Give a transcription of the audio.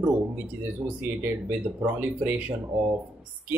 Syndrome which is associated with the proliferation of skin.